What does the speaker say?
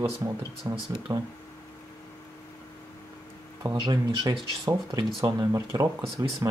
Смотрится на свету. В положении 6 часов традиционная маркировка Swiss.